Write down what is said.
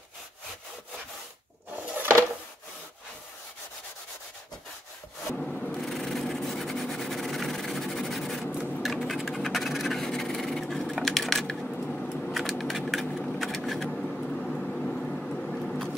(no speech)